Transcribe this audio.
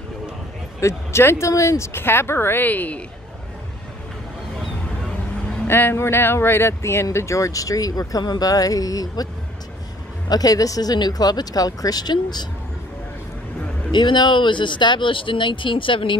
The Gentleman's Cabaret. And we're now right at the end of George Street. We're coming by, what? Okay, this is a new club. It's called Christians. Even though it was established in 1979.